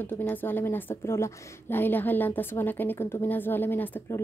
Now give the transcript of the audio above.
কুনতু মিনাজ জালিমিন, আস্তাগফিরুল্লাহ। লা ইলাহা ইল্লা আনতা সুবহানাকা ইন্নী কুনতু মিনাজ জালিমিন, আস্তাগফিরুল্লাহ।